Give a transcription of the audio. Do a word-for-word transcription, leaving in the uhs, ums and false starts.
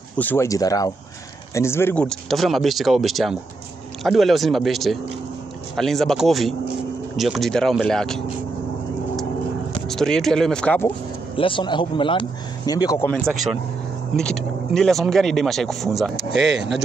Usiwahi jidharau. And it's very good. Tafuta mabeshte kama beshte yangu. Hadi wa leo si ni mabeshte. Alinizaba kofi juu ya kujidharau mbele yake. Story yetu ya leo imefika hapo. Lesson I hope umelearn. Niambie kwa comment section. Ni kitu, ni lesson gani dem ashai kufunza? Eh, najua.